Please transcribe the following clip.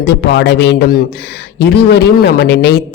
பாட வேண்டும். இருவரையும் நம்ம நினைத்து.